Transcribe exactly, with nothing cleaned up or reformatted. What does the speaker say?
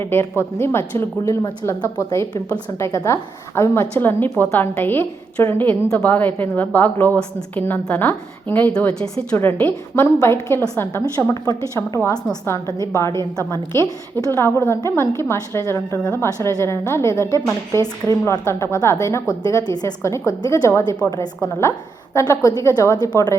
డేరిపోతుంది. మచ్చలు, గుళ్ళులు మచ్చలు అంతా పోతాయి. పింపుల్స్ ఉంటాయి కదా, అవి మచ్చలు అన్నీ పోతా ఉంటాయి. చూడండి ఎంత బాగా అయిపోయింది కదా, బాగా గ్లో వస్తుంది స్కిన్ అంతానా. ఇంకా ఇది వచ్చేసి చూడండి, మనం బయటకు వెళ్ళి వస్తూ ఉంటాము, చెమట పట్టి చెమట వాసన వస్తూ ఉంటుంది బాడీ అంతా మనకి. ఇట్లా రాకూడదంటే మనకి మాయిశ్చరైజర్ ఉంటుంది కదా, మాయిశ్చరైజర్ అయినా లేదంటే మనకి ఫేస్ క్రీమ్లు వాడుతూ ఉంటాం కదా, అదైనా కొద్దిగా తీసేసుకొని కొద్దిగా జవాది పౌడర్ వేసుకొని దాంట్లో కొద్దిగా జవాది పౌడర్.